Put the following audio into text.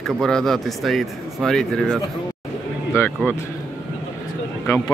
Бородатый стоит. Смотрите, ребят. Так, вот. Компания.